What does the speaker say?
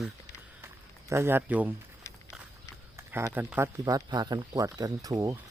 ก็ญาติโยม พากันปฏิบัติ พากันกวาดกันถู